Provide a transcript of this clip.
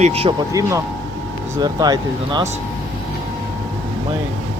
Якщо потрібно, звертайтесь до нас. Ми